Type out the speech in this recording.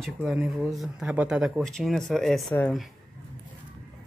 Reticular nervoso. Tava botada a cortina, essa.